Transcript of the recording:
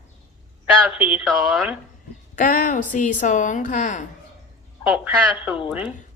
942 942ค่ะ 650